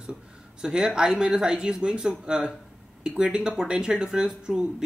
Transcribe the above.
So here I minus Ig is going. So equating the potential difference through